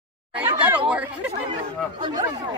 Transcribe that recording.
That'll work.